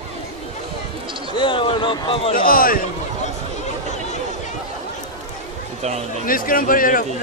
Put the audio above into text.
Nu ska de börja göra upp.